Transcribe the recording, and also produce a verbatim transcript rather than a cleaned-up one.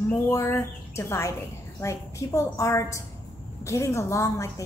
More divided. Like, people aren't getting along like they